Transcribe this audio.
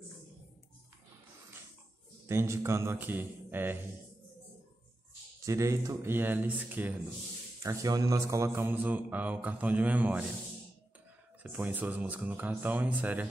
Tem indicando aqui R direito e L esquerdo. Aqui é onde nós colocamos o cartão de memória. Você põe suas músicas no cartão e insere.